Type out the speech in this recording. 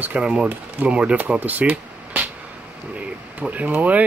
It's kind of a little more difficult to see. Let me put him away.